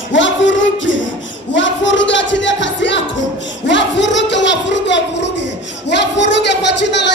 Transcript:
Wavuruge, wavuruge, achilia kazi yako, wavuruge, wavuruge, wavuruge, wavuruge kwa jina la